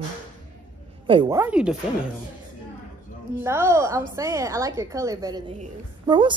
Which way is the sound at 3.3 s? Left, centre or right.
Centre.